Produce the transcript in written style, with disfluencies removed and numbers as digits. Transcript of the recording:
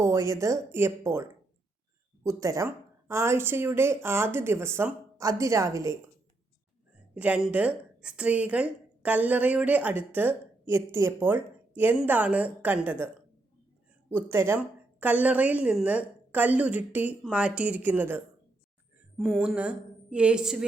പോയത് എപ്പോൾ? ഉത്തരം: ആഴ്ചയുടെ ആദ്യ ദിവസം അതിരാവിലെ. 2. സ്ത്രീകൾ കല്ലറയുടെ അടുത്ത് എത്തിയപ്പോൾ എന്താണ് കണ്ടത്? ഉത്തരം: കല്ലറയിൽ നിന്ന് കല്ലുരുട്ടി മാറ്റിയിരിക്കുന്നത്. 3. യേശുവിൻ.